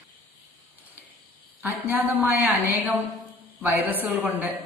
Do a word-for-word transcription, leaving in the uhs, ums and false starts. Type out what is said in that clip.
അജ്ഞാതമായ അനേകം വൈറസുകൾ കൊണ്ട്.